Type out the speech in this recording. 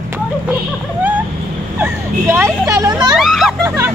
Guys चलो ना।